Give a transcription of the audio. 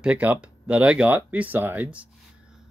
Pickup that I got besides.